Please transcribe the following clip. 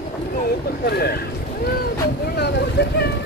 너 어떡할래? 나 몰라. 나.